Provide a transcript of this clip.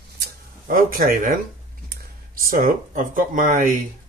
Okay then, so I've got my